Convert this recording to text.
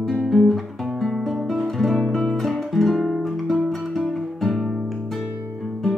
(no speech)